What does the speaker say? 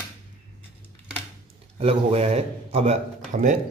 अलग हो गया है। अब हमें।